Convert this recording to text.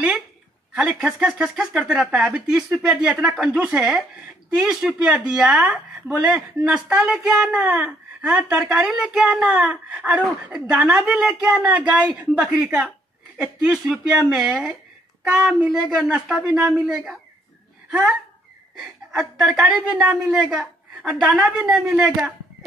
खाली खसखस खसखस करते रहता है। अभी 30 रुपया दिया, इतना कंजूस है, 30 रुपया दिया, बोले नाश्ता लेके आना, हाँ तरकारी लेके आना, और दाना भी लेके आना गाय बकरी का। ये 30 रुपया में क्या मिलेगा? नाश्ता भी ना मिलेगा, हाँ तरकारी भी ना मिलेगा, और दाना भी नहीं मिलेगा।